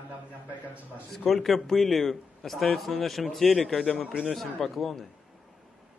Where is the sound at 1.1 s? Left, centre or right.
Centre.